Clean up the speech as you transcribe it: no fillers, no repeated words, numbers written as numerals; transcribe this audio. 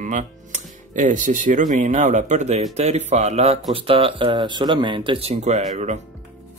E se si rovina o la perdete, rifarla costa solamente 5 euro.